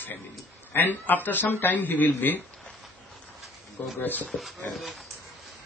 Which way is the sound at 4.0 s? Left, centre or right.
Left.